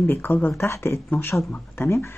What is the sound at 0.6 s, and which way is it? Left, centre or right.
Speech, left.